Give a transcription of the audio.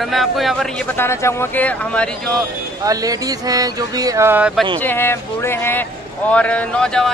मैं आपको यहाँ पर ये बताना चाहूँगा कि हमारी जो लेडीज़ हैं, जो भी बच्चे हैं, बूढ़े हैं और नौजवान।